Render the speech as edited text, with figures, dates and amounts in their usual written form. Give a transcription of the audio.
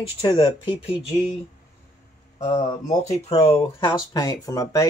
To the PPG MultiPro house paint for my